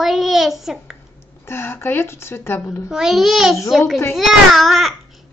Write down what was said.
Олесик. Так, а я тут цвета буду. Олесик, Желтый. Да.